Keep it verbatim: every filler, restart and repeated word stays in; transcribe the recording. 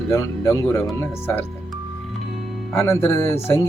ಡಂಗೂರವನ್ನು ಸಾರ್ತಾನೆ. ಆ ನಂತರ ಸಂಗೀತ.